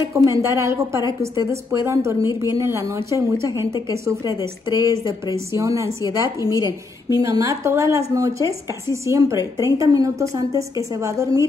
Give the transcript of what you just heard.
Recomendar algo para que ustedes puedan dormir bien en la noche. Hay mucha gente que sufre de estrés, depresión, ansiedad. Y miren, mi mamá todas las noches, casi siempre, 30 minutos antes que se va a dormir,